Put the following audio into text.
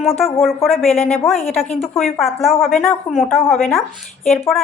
মতো গোল করে বেলে নেব। এটা কিন্তু খুবই পাতলাও হবে না, খুব মোটাও হবে না। এরপর।